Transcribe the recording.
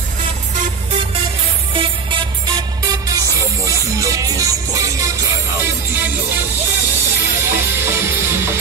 Somos locos por el Car Audio.